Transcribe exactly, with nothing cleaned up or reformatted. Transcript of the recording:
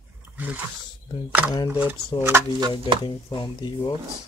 Looks big, and that's all we are getting from the box.